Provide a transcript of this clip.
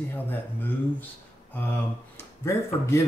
See how that moves. Very forgiving.